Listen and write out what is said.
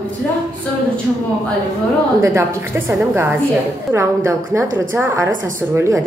რა, სწორედ რომ ჩამოვაყალიბო, რომ უნდა დაფიქრდე სანამ გააზიარებ. რა უნდა ვქნათ, როცა არასასურველი.